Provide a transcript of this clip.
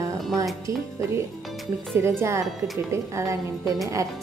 മാറ്റി ഒരു മിക്സിയുടെ ജാർക്ക് ഇട്ടിട്ട് അതങ്ങനെ തന്നെ.